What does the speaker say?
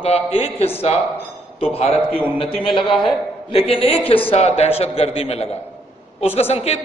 का एक हिस्सा तो भारत की उन्नति में लगा है, लेकिन एक हिस्सा दहशतगर्दी में लगा है। उसका संकेत।